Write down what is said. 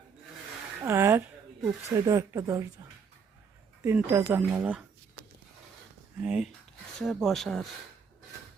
আর পূব সাইডেও একটা দরজা, তিনটা জানালা। এই হচ্ছে বসার।